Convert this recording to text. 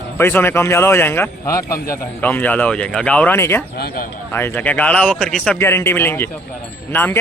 पैसों में कम ज़्यादा हो जाएगा? हाँ, कम ज़्यादा है। कम ज़्यादा हो जाएगा। गावरान है क्या? हाँ, गावरान। ऐसा क्या? गाड़ा वखर की सब गारंटी मिलेंगी? सब गारंटी। नाम क्या?